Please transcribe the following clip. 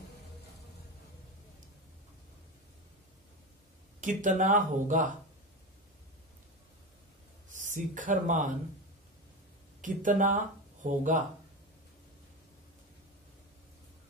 कितना होगा? शिखर मान कितना होगा?